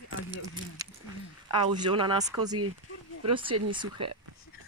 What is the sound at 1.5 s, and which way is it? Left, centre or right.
Speech, centre.